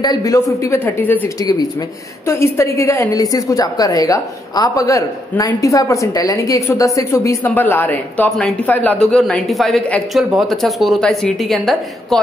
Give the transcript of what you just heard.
Below 50 पे 30 से 60 के बीच में। तो इस तरीके का एनालिसिस कुछ आपका रहेगा। आप अगर 95 परसेंटाइल यानी कि 110 से 120 नंबर ला रहे हैं तो आप 95 ला दोगे, और 95 एक एक्चुअल बहुत अच्छा स्कोर होता है सीईटी के अंदर।